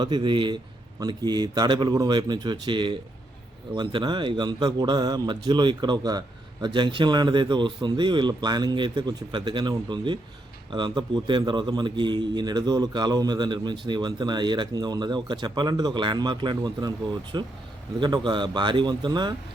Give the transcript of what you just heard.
ఇది మనకి తాడేపల్లిగూడెం వైపు నుంచి వచ్చే వంతెన. ఇదంతా కూడా మధ్యలో ఇక్కడ ఒక జంక్షన్ లాంటిది అయితే వస్తుంది. వీళ్ళ ప్లానింగ్ అయితే కొంచెం పెద్దగానే ఉంటుంది. అదంతా పూర్తయిన తర్వాత మనకి ఈ నిడదవోలు కాలువ మీద నిర్మించిన ఈ వంతెన ఏ రకంగా ఉన్నది ఒక చెప్పాలంటే ఇది ఒక ల్యాండ్ మార్క్ లాంటి వంతెన అనుకోవచ్చు. ఎందుకంటే ఒక భారీ వంతెన.